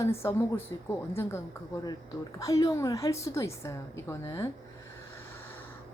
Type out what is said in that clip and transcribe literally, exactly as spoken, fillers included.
써먹을 수 있고 언젠간 그거를 또 이렇게 활용을 할 수도 있어요. 이거는.